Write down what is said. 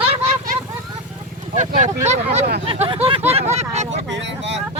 เอา 9 ปีแล้วครับว่า 9 ปีแล้วว่า